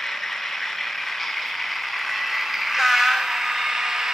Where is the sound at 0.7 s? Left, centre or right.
Centre.